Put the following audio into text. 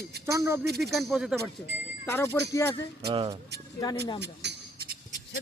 চন্দ্র অব্দি বিজ্ঞান পৌঁছাতে পারছে, তার উপরে কি আছে হ্যাঁ। জানি না আমরা।